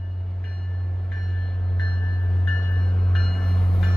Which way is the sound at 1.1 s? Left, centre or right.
Centre.